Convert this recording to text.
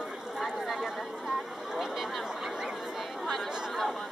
Mindegy, nem.